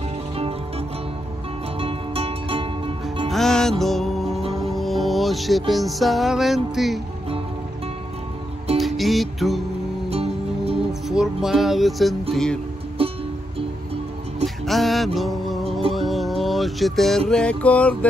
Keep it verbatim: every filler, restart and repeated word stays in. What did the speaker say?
Anoche pensaba en ti y tu forma de sentir. Anoche te recordé.